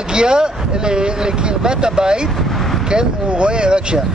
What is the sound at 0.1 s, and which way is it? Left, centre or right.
Speech, right.